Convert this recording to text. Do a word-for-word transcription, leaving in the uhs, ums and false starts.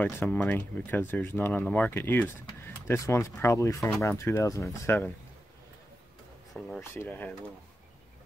Quite some money because there's none on the market used. This one's probably from around two thousand seven. From the receipt I had.